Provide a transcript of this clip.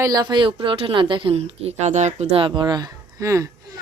লাফাইয়ে উপরে ওঠে না, দেখেন কি কাদা কুদা ভরা। হ্যাঁ।